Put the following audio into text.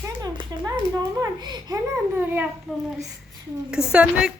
İstemiyorum işte, ben normal hemen böyle yapmamı istiyorum. Kız sen ne?